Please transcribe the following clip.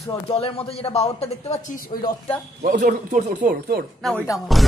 জলের মধ্যে যেটা বাওরটা দেখতে পাচ্ছিস, ওই রথটা। তোর তোর তোর তোর না, ওইটা আমার।